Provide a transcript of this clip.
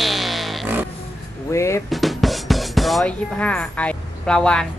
เวฟ 125 i ปลาวาฬ